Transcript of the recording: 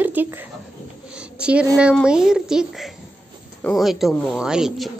Черномырдик. Ой, это мальчик.